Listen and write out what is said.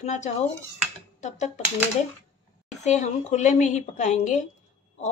पकना चाहो तब तक पकने दें। इसे हम खुले में ही पकाएंगे।